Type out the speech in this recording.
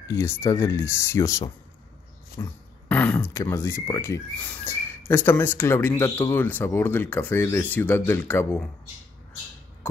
Y está delicioso. ¿Qué más dice por aquí? Esta mezcla brinda todo el sabor del café de Ciudad del Cabo.